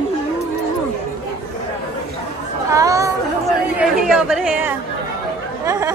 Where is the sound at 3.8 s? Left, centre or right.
Centre.